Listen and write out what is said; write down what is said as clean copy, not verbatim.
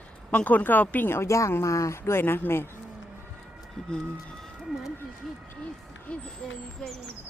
บางคนก็เอาปิ้งเอาย่างมาด้วยนะแม่ ก็เหมือนที่